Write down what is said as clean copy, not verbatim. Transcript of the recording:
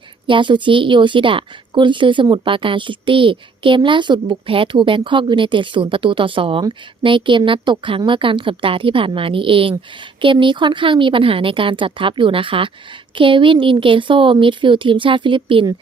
ยาสุชิ โยชิดะ กุนซือสมุทรปราการซิตี้ เกมล่าสุดบุกแพ้ทรูแบงค็อกยูไนเต็ด0-2 ในเกมนัดตกค้างเมื่อกลางสัปดาห์ที่ผ่านมานี้เอง เกมนี้ค่อนข้างมีปัญหาในการจัดทัพอยู่นะคะ เควิน อินเกโซ มิดฟิลด์ทีมชาติฟิลิปปินส์